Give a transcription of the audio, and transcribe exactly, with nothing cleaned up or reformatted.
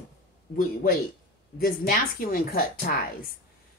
Wait, wait. This masculine cut ties.